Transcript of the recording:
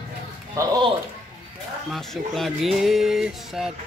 Masuk lagi.